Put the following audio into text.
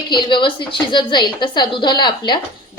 देखील व्यवस्थित शिजत जाईल तसा दुधाला आपल्या.